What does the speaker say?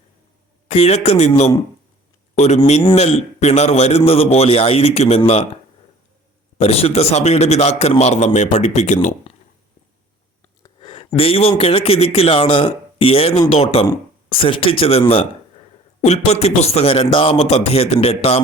കിഴക്ക് നിന്നും ഒരു മിന്നൽ പിണർ വരുന്നത് പോലെ ആയിരിക്കുമെന്ന് പരിശുദ്ധ സഭയുടെ പിതാക്കന്മാർ നമ്മെ പഠിപ്പിക്കുന്നു. ദൈവം കിഴക്ക് ദിക്കിലാണ് ഏദൻ തോട്ടം സൃഷ്ടിച്ചതെന്ന് ഉൽപ്പത്തി പുസ്തകം 2-ാമത്തെ അധ്യായത്തിന്റെ 8-ാം.